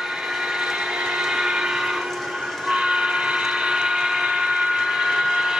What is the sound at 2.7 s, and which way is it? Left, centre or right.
Train, centre.